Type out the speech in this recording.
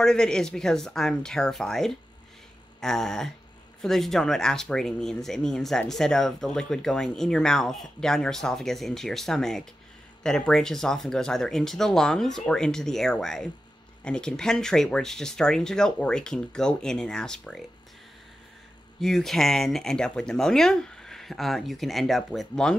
Part of it is because I'm terrified. For those who don't know what aspirating means, it means that instead of the liquid going in your mouth, down your esophagus, into your stomach, that it branches off and goes either into the lungs or into the airway. And it can penetrate where it's just starting to go, or it can go in and aspirate. You can end up with pneumonia. You can end up with lung